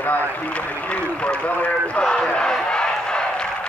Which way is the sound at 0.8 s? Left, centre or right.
Left.